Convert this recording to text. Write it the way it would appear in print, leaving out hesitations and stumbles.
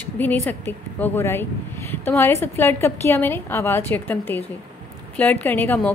भी नहीं सकती। वो गुर्राई। तुम्हारे साथ फ्लर्ट कब किया मैंने? आवाज़ एकदम तेज़ हुई। फ्लर्ट करने का मौका।